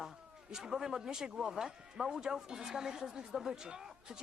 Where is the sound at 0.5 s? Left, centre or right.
Centre.